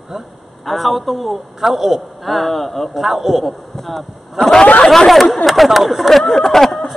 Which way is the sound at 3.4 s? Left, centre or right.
Centre.